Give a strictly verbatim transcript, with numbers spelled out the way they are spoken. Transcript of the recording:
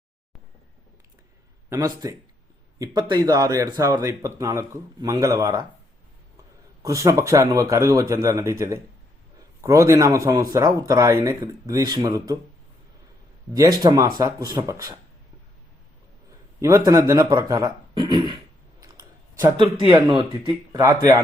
ನಮಸ್ತೆ. ಇಪ್ಪತ್ತೈದು ಆರು ಎರಡು ಸಾವಿರದ ಇಪ್ಪತ್ತ್ನಾಲ್ಕು ಮಂಗಳವಾರ, ಕೃಷ್ಣ ಪಕ್ಷ ಅನ್ನುವ ಕರಗುವ ಚಂದ್ರ ನಡೀತಿದೆ. ಕ್ರೋಧಿನಾಮ ಸಂವತ್ಸರ, ಉತ್ತರಾಯಣೆ, ಗ್ರೀಷ್ಮ ಋತು, ಜ್ಯೇಷ್ಠ ಮಾಸ, ಕೃಷ್ಣ ಪಕ್ಷ. ಇವತ್ತಿನ ದಿನ ಪ್ರಕಾರ ಚತುರ್ಥಿ ಅನ್ನುವ ತಿಥಿ ರಾತ್ರಿ.